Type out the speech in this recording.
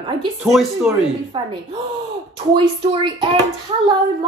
I guess Toy Story. Really funny. Toy Story and Hello.